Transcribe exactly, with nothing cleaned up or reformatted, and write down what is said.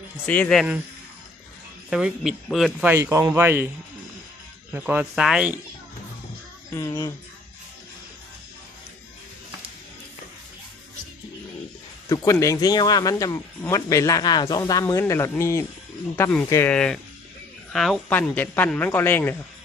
ซีเซน สวิตช์บิดเปิดไฟกองไฟ แล้วก็ซ้าย อืม ทุกคนเองที่ว่ามันจะหมดไปราคาสองสามหมื่นแต่รถนี้ ทำแค่ ห้าหกพันเจ็ดพันมันก็แรงเลย.